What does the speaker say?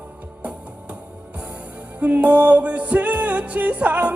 목을 스친.